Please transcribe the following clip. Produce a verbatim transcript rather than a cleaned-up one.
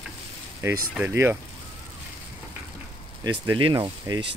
É esse dali, ó. Esse dali não, é esse.